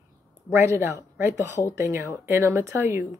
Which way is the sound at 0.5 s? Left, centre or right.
Right.